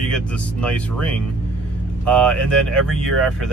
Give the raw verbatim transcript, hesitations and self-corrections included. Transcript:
You get this nice ring. Uh, and then every year after